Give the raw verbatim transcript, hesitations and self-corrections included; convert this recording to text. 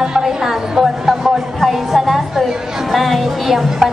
บริหารส่วนตำบลไทยชนะศึกนายเอี่ยมปัญ